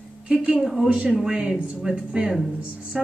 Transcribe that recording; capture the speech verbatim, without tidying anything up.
Kicking ocean waves with fins.